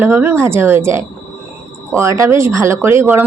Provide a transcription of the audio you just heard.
ভালোভাবে ভাজা হয়ে যায়। কড়াটা বেশ ভালো করেই গরম।